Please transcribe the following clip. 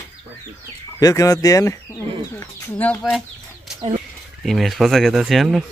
Es que no tiene. No, pues. ¿Y mi esposa qué está haciendo?